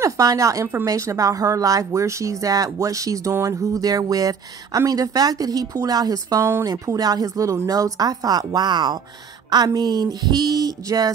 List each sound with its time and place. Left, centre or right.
0.0 s speech: right